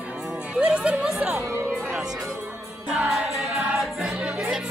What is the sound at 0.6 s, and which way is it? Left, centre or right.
Speech, centre.